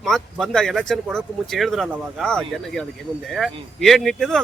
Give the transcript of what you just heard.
ಮಾತ್ ಬಂದ ಎಲೆಕ್ಷನ್ ಕೊಡೋಕ್ಕೂ ಮುಂಚೆ ಹೇಳಿದ್ರಲ್ಲ, ಅವಾಗ ಜನಗಳಿಗೆ ಮುಂದೆ ಏನ್ ನಿಟ್ಟಿದ್ರು.